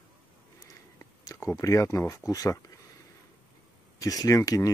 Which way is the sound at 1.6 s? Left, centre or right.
Left.